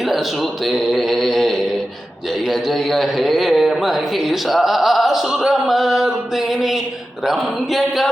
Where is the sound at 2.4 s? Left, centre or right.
Centre.